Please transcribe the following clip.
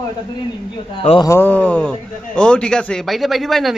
ওহো, ও ঠিক আছে, বাইরে বাইরে বাইরে না।